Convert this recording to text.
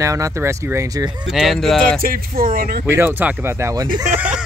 Now, not the Rescue Ranger. The duct taped 4Runner. We don't talk about that one.